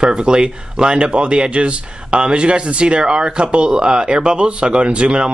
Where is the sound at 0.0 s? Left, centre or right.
Right.